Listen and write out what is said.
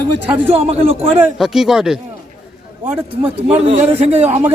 ছাড়িছো আমাকে লোক করে। হ্যাঁ, কি কয় রে? ওটা তোমার ইয়ারের সঙ্গে আমাকে।